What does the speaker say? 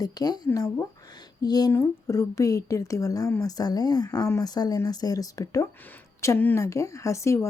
ಅದಕ್ಕೆ ನಾವು ಏನು ರುಬ್ಬಿ ಇಟ್ಟಿರ್ತೀವಲ್ಲ ಮಸಾಲೆ, ಆ ಮಸಾಲೆನ ಸೇರಿಸ್ಬಿಟ್ಟು ಚೆನ್ನಾಗಿ ಹಸಿ.